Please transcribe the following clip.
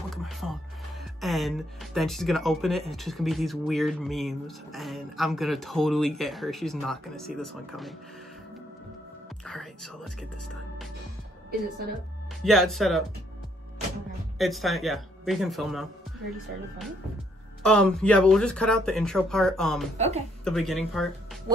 Look at my phone. And then she's gonna open it and it's just gonna be these weird memes. And I'm gonna totally get her. She's not gonna see this one coming. All right, so let's get this done. Is it set up? Yeah, it's set up. Okay. It's time, yeah, we can film now. You already started filming? Yeah, but we'll just cut out the intro part. Okay. The beginning part.